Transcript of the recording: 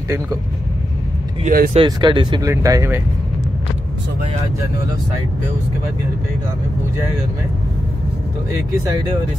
को ये ऐसा इसका डिसिप्लिन टाइम है। सो भाई आज जाने वाला साइड पे, उसके बाद घर पे ही काम है, पूजा है घर में, तो एक ही साइड है और।